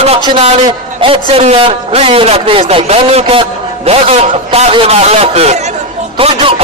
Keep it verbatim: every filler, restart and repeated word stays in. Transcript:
Csinálni, egyszerűen hülyének néznek bennünket, de ez a kávé már lefőtt. Tudjuk.